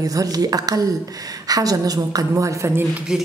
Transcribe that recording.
يظهر لي أقل حاجة نجم نقدموها لفنان كبير.